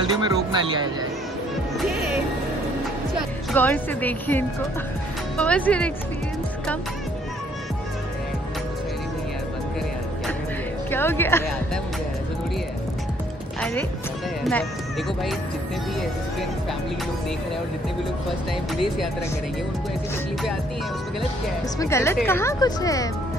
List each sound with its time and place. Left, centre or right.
0.1 s speech: centre
3.2 s speech: centre
10.9 s speech: centre
14.4 s speech: centre
21.7 s speech: centre